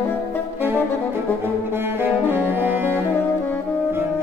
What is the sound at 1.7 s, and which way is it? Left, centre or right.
Brass instrument, right.